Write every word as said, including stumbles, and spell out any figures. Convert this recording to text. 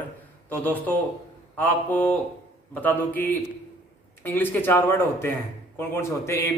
तो दोस्तों आपको बता दूं कि इंग्लिश के चार वर्ड होते हैं। कौन कौन से होते हैं? ए।